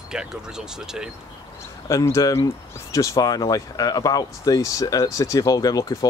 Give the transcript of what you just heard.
Get good results for the team. And just finally, about the City of Hull game, looking forward.